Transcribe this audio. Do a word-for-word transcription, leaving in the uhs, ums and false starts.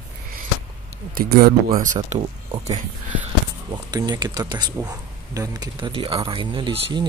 tiga, dua, satu. Oke. Waktunya kita tes. Uh, dan kita diarahinnya di sini.